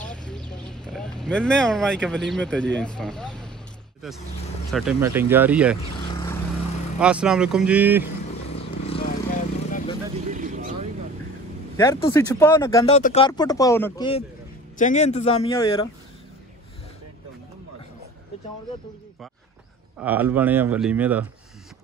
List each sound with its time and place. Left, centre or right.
0.0 s a sound: centre
4.7 s speech: centre
6.0 s vehicle: centre
7.0 s speech: centre
8.8 s vehicle: left
10.3 s vehicle: right
11.7 s speech: centre
12.8 s speech: left
20.0 s speech: centre